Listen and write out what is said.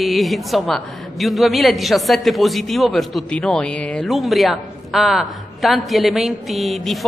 Insomma, di un 2017 positivo per tutti noi. L'Umbria ha tanti elementi di